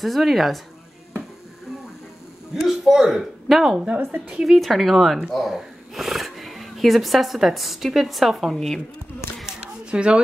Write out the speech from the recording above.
This is what he does. You just farted. No, that was the TV turning on. Oh. He's obsessed with that stupid cell phone game. So he's always